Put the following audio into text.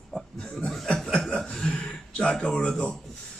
Čakamo na to.